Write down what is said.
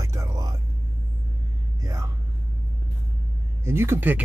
Like that a lot. Yeah. And you can pick